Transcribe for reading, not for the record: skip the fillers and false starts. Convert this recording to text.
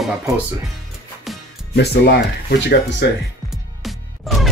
My poster. Mr. Lion, what you got to say?